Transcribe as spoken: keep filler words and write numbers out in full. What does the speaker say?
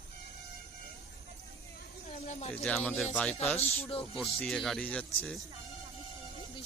এই যে আমাদের বাইপাস, ওপর দিয়ে গাড়ি যাচ্ছে।